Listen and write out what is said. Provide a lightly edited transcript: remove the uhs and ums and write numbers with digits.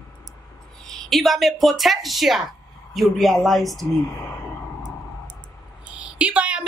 If I'm a potential, you realized me. If I am